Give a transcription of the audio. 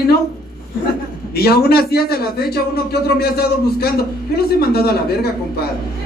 No. Y aún así hasta la fecha uno que otro me ha estado buscando. Yo los he mandado a la verga, compadre.